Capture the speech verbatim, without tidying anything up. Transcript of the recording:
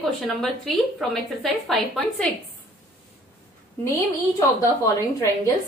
Question number three from exercise five point six. Name each of the following triangles.